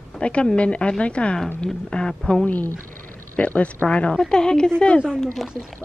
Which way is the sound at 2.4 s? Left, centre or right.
Left.